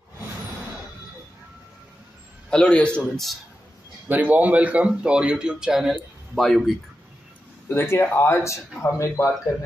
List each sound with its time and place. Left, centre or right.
2.5 s a man's voice: centre
4.1 s speech: right; by 6.7 s centre
7.7 s speech: left
8.8 s speech: left